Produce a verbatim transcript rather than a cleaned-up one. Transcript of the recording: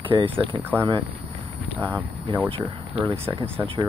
K, Second Clement, um, you know, which are early second century.